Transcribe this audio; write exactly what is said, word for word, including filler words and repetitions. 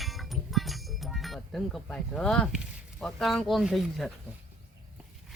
પતંગ કપાય છે, પકાન કોમ થઈ ગયું છે તો.